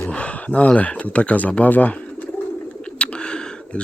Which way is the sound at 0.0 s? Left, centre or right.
Centre.